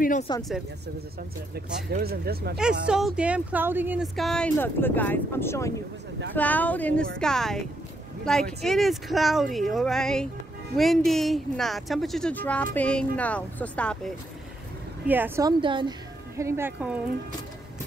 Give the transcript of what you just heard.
Be no sunset. Yes, there was a sunset. There wasn't this much. It's so damn cloudy in the sky. Look, look, guys. I'm showing you. Cloud in the sky. Like, it is cloudy, all right? Windy, nah. Temperatures are dropping. No, so stop it. Yeah, so I'm done. I'm heading back home.